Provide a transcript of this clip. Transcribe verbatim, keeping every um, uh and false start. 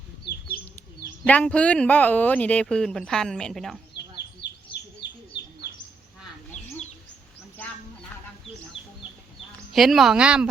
ดังพื้นบ่เออนี่เด้พื้นเพิ่นพันแม่นพี่น้อง เห็นหมองาม